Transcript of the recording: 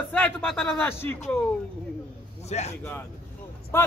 Certo, Batalha da Chico? Muito obrigado.